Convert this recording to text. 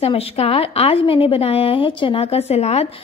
नमस्कार, आज मैंने बनाया है चना का सलाद।